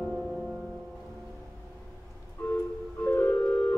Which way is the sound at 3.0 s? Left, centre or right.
Left.